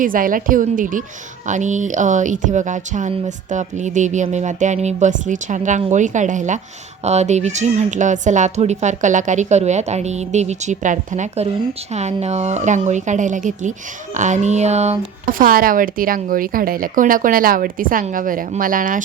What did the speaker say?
शिजायला ठेवून दिली. आणि इथे बघा छान मस्त आपली देवी अंबेमाते आणि मी बसली छान रांगोळी काढायला. देवीची म्हटलं चला थोडीफार कलाकारी करूयात आणि देवीची प्रार्थना करून छान रांगोळी काढायला घेतली. आणि फार आवडती रांगोळी काढायला. कोणाकोणाला आवडती सांगा बरं. मला ना.